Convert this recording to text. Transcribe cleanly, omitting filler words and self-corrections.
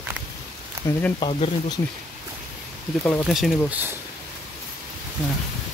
Nah, ini kan pagar nih bos nih. Ini kita lewatnya sini bos. Nah.